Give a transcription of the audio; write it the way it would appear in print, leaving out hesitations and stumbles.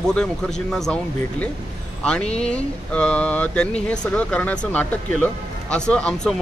शुभोदय मुखर्जींना जाऊन भेटले आणि त्यांनी हे सगळं करण्याचं नाटक केलं असं आमचं.